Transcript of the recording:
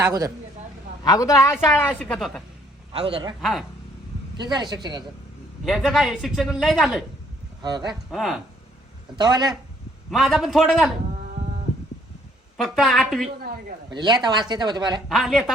अगोदर? अगोदर हा शाळा शिकत होता. अगोदर ना? हा. किती झालं शिक्षणाचं? ह्याचं काय शिक्षण लय झालं. हो का? हा. आणि तवाला? माझा पण थोडं झालं, फक्त आठवी. म्हणजे लिहिता वाचता येतं तुम्हाला? हा, लिहिता.